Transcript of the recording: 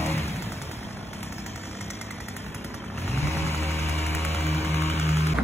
(no speech)